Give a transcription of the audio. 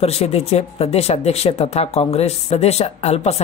परिषदेचे प्रदेश अध्यक्ष तथा काँग्रेस प्रदेश अल्पसंख्याक.